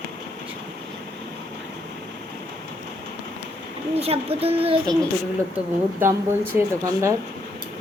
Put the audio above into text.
আপনি সব পুতুলগুলো তো পুতুলগুলোর তো বহুত দাম বলছে দোকানদার।